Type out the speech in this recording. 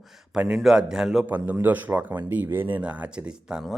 12వ అధ్యాయంలో 19వ శ్లోకం అండి. ఇవే నేను ఆచరిస్తాను.